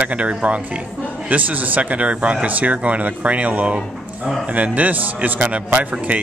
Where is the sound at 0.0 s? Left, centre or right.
Right.